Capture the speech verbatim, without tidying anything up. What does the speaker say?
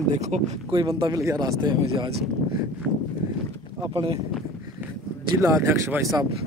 देखो कोई बंदा मिल गया रास्ते में मुझे आज, अपने जिला अध्यक्ष भाई साहब।